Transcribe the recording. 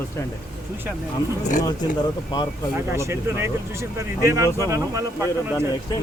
Stand. చూశాను నేను. అన్న వచ్చిన తర్వాత పార్క్ అవి నాకు ఆ షెడ్ రేకులు చూసిన తర్వాత ఇదేనా అనుకున్నాను, మళ్ళీ పక్కన దాన్ని ఎక్స్టెండ్.